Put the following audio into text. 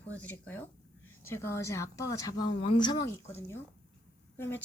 보여드릴까요? 제가 어제 아빠가 잡아온 왕사마귀 있거든요. 그다음에.